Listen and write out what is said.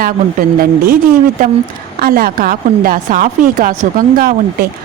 ఉంటుందండి జీవితం. అలా కాకుండా సాఫీగా సుఖంగా ఉంటే.